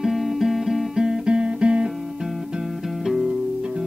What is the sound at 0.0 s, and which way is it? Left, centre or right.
Music, centre.